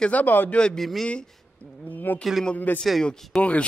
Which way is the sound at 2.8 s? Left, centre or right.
Centre.